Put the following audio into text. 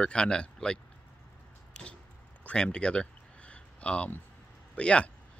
They're kind of like crammed together. But yeah.